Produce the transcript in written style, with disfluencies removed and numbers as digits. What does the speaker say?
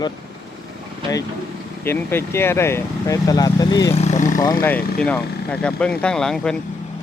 รถ ไป เข็นไปแก้ได้ไปตลาดตะลี่ขนของได้พี่น้องแล้วก็เบิ้งทางหลังเพิ่น